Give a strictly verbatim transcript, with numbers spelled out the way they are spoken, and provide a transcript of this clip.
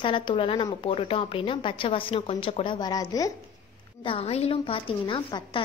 மசாலா தூளெல்லாம் நம்ம போட்டுட்டோம் அப்படின்னா பச்சை வாசனை கொஞ்சம் கூட வராது. இந்த ஆயிலும் பார்த்தீங்கன்னா பத்தாது.